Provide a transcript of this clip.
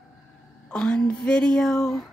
On video.